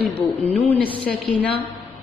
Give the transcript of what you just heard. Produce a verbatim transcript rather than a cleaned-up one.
نقلبوا النون الساكنة.